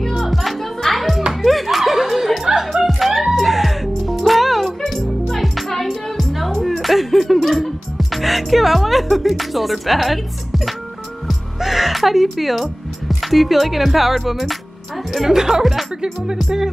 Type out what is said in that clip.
Wow. Like, kind of. No. Kim, I want to shoulder pads. How do you feel? Do you feel like an empowered woman? An empowered African woman, apparently.